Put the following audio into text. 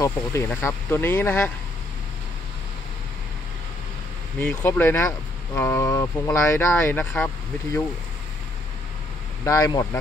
ปกตินะครับ ตัวนี้นะฮะ มีครบเลยนะ พวงมาลัยได้นะครับ วิทยุ ได้หมดนะ